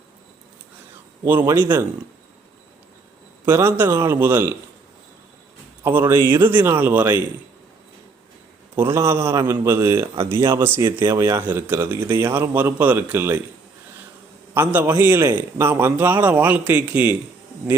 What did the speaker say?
ஒரு மனிதன் பிறந்த நாள் முதல் அவருடைய இறுதி நாள் வரை பொருளாதாரம் என்பது அத்தியாவசிய தேவையாக இருக்கிறது. இதை யாரும் மறுப்பதற்கில்லை. அந்த வகையிலே நாம் அன்றாட வாழ்க்கைக்கு.